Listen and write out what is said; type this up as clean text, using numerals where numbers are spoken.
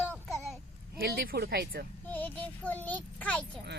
Healthy food खायचं. हे नीट खायचं.